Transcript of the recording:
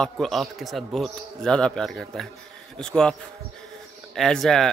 आपको आपके साथ बहुत ज़्यादा प्यार करता है। इसको आप एज ए।